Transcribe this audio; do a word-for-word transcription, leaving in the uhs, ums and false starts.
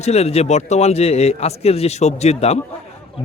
ছিলেন যে বর্তমান যে এই আজকের যে সবজির দাম।